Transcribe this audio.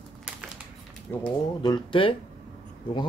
요거 넣을 때 요거.